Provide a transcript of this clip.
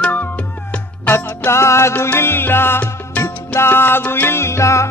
ಅತ್ತಾಗೂ ಇಲ್ಲ ಇತ್ತಾಗೂ ಇಲ್ಲ.